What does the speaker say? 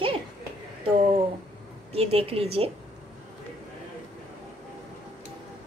है, तो ये देख लीजिए।